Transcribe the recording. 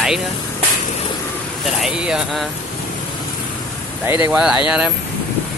Đẩy nữa, xe đẩy đẩy đi qua lại nha anh em.